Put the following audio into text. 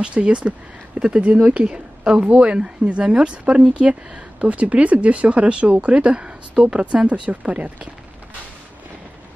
Что если этот одинокий воин не замерз в парнике, то в теплице, где все хорошо укрыто, 100% все в порядке.